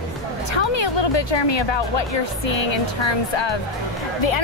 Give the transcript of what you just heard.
Tell me a little bit, Jeremy, about what you're seeing in terms of the